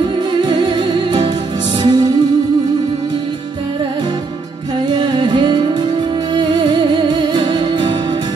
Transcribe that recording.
순이 따라가야 해.